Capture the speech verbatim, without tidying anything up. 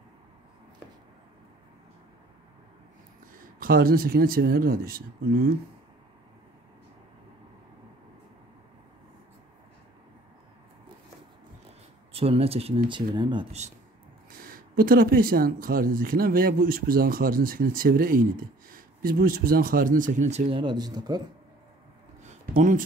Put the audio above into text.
Xaricinə çəkilən çevrənin radiusu. Bunun çölünə çəkilən çevrənin radiusu. Bu trapesiyanın xaricinə çəkilən və ya bu üçbucağın xaricinə çəkilən çevrə eynidir. Biz bu üçbucağın xaricinə çəkilən çevrənin radiusunu tapaq. Onun üçün